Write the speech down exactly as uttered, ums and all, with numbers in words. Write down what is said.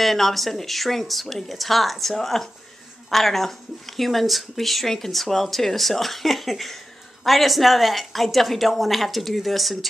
And all of a sudden it shrinks when it gets hot. So uh, I don't know. Humans, we shrink and swell too. So I just know that I definitely don't want to have to do this in